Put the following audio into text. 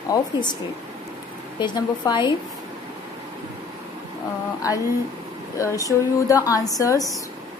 Of history. Page number 5. I'll show you the answers.